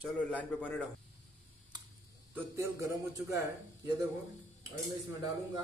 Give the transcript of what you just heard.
चलो लाइन पे बने रहो। तो तेल गर्म हो चुका है, ये देखो। अभी मैं इसमें डालूंगा।